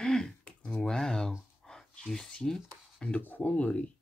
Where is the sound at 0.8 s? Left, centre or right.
Centre.